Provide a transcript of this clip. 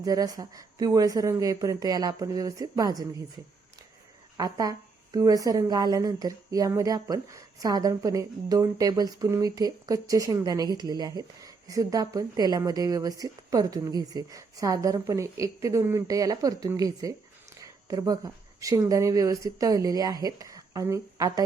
जरासा पिवळसर रंग येईपर्यंत याला आपण व्यवस्थित भाजून घ्यायचे. आता पिवळसर रंग आल्यानंतर यामध्ये आपण साधारणपणे 2 टेबलस्पून मी इथे कच्चे शेंगदाणे घेतलेले आहेत. हे सुद्धा आपण तेलामध्ये व्यवस्थित परतून घ्यायचे. साधारणपणे 1 ते 2 मिनिटं याला परतून घ्यायचे. तर बघा, शेंगदाणे व्यवस्थित तळलेले आहेत आणि आता.